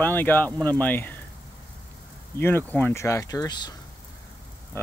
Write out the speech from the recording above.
Finally got one of my unicorn tractors.